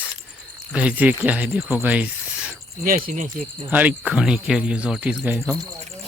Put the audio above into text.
Guys, ये क्या है? देखो गाइस। નેસી નેસી એકદમ. હારી ઘણી કેરીઓ ચોટીસ ગાઈસ હો.